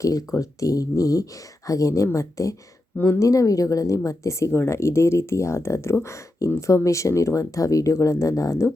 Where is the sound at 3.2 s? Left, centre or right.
Left.